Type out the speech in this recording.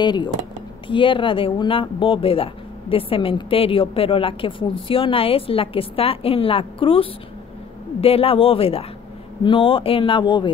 Tierra de una bóveda de cementerio, pero la que funciona es la que está en la cruz de la bóveda, no en la bóveda.